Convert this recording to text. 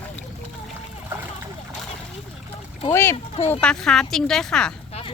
อุ้ยภูปลาคาร์ฟจริงด้วยค่ะ